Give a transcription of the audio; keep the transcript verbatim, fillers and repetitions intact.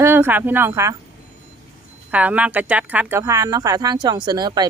ออค่ะ พี่น้องค่ะ ค่ะมากกระจัดคัดกระพานเนาะค่ะทางช่องเสนอไป